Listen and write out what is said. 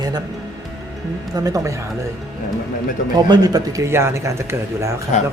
นะ ท่านไม่ต้องไปหาเลย ไม่ต้อง เพราะไม่มีปฏิกิริยาในการจะเกิดอยู่แล้วครับ ครับ